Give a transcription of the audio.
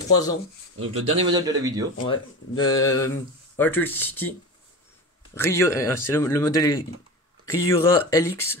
3 ans. Donc le dernier modèle de la vidéo. Ouais, de Arthur City. C'est le modèle Ryura LX.